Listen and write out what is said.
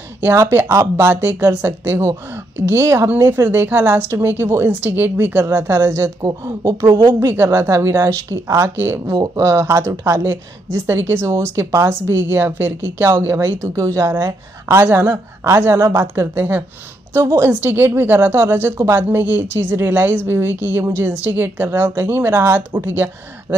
यहाँ पे आप बातें कर सकते हो। ये हमने फिर देखा लास्ट में कि वो इंस्टिगेट भी कर रहा था रजत को, वो प्रोवोक भी कर रहा था अविनाश की आके वो हाथ उठा ले, जिस तरीके से वो उसके पास भी गया फिर कि क्या हो गया भाई, तू क्यों जा रहा है, आ जाना आ जाना, बात करते हैं। तो वो इंस्टिगेट भी कर रहा था और रजत को बाद में ये चीज़ रियलाइज़ भी हुई कि ये मुझे इंस्टिगेट कर रहा है और कहीं मेरा हाथ उठ गया।